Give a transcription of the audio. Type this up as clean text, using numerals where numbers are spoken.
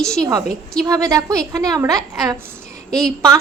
হবে। কিভাবে দেখো, এখানে আমরা এই 5